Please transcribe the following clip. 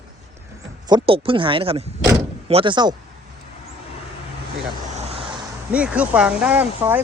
ฝนตกเพิ่งหายนะครับนี่ หัวจะเศร้า นี่ครับ นี่คือฝั่งด้านซ้าย